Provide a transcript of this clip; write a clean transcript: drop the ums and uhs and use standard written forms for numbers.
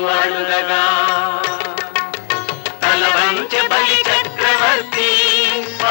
అడుగగా తల వంచె బలి చక్రవర్తి.